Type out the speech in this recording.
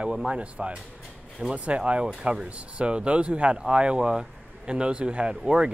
Iowa -5. And let's say Iowa covers. So those who had Iowa and those who had Oregon.